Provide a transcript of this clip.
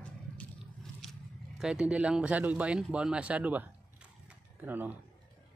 Kahit hindi lang masyado ibain, bawal masyado ba? Ganun, no?